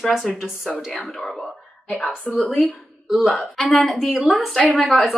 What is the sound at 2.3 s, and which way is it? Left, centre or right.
Speech, left.